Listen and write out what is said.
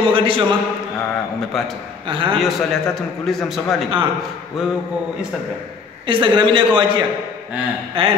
Mogadishu ama? Ah, umepata. Aha. Hiyo swali ya tatu nikuulize Msomali. Ah. Wewe uko Instagram? Instagram ile kwa Wajir. Eh. Eh.